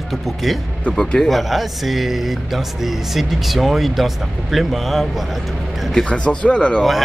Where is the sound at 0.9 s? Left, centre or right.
Centre.